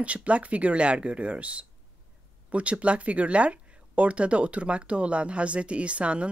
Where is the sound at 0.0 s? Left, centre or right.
Right.